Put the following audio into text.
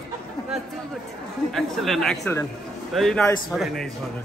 It was too good. Excellent, excellent. Very nice. Very nice, Father.